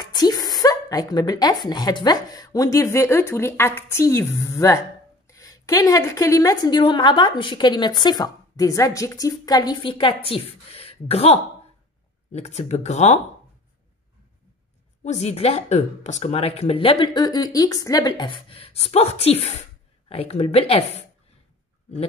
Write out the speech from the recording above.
Actif راه يكمل بال F، نحذفه وندير VE تولي active. كاين هاد الكلمات نديرهم مع بعض، ماشي كلمات صفة، des adjectifs qualificatifs. Grand، نكتب grand ونزيد له E parce que ما راه يكمل لا بال E U X لا بال F. Sportif راه يكمل بال F.